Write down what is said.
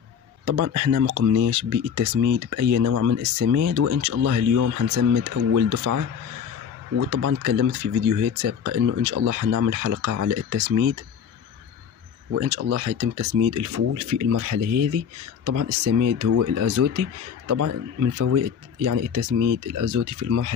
طبعا إحنا ما قمناش بالتسميد بأي نوع من السماد، وإن شاء الله اليوم حنسمد أول دفعة. وطبعا تكلمت في فيديوهات سابقة انه ان شاء الله حنعمل حلقة على التسميد، وان شاء الله حيتم تسميد الفول في المرحلة هذه. طبعا السماد هو الازوتي. طبعا من فوائد يعني التسميد الازوتي في المرحلة.